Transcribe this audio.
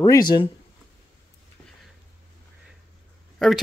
Reason, every